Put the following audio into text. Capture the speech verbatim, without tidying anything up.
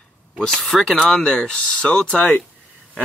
Was freaking on there so tight.